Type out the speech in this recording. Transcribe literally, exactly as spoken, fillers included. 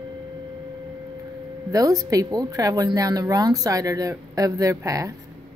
Those people traveling down the wrong side of their, of their path.